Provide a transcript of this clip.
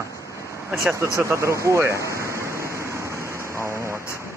Ну, сейчас тут что-то другое. Вот.